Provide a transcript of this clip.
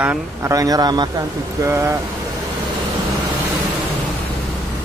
Orangnya ramah kan juga.